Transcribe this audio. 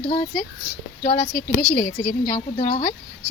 ধোয়া আছে, জল আজকে একটু বেশি লেগেছে, যেদিন জামা কাপড় ধোয়া হয়।